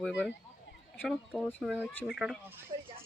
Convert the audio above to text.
এবারে। চলো, তোমাদের সঙ্গে হচ্ছে, টাটা।